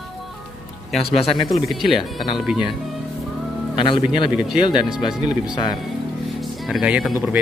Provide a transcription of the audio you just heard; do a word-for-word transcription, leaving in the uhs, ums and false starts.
Yang sebelah sana itu lebih kecil ya, tanah lebihnya. Tanah lebihnya lebih kecil dan sebelah sini lebih besar. Harganya tentu berbeda.